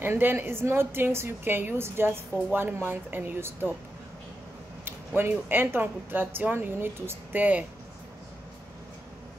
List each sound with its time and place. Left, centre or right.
0.0 s a woman's voice: right
4.8 s a sound: right
5.5 s a woman's voice: right